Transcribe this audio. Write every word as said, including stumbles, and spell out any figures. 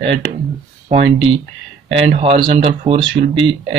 at point D, and horizontal force will be.